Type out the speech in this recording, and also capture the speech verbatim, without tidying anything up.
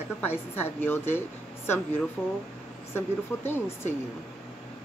Sacrifices have yielded some beautiful, some beautiful things to you.